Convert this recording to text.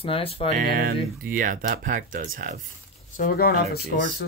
Nice fighting energy. Yeah, that pack does have. So we're going off of score.